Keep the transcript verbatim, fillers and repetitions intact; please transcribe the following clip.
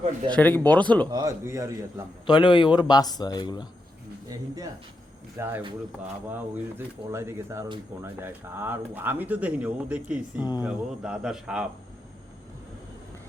সেটা কি বড় ছিল? হয়, দুই আর ইয়াত লম্বা। তাহলে ওই ওর বাচ্চা এগুলো। এহিন্দা যায়, ওরে বাবা, ওই যে কলাই দেখেছে আর ওই কোনায় যায়, আর ও- আমি তো দেখিনি, ও দেখেইছি, ও দাদা সাপ।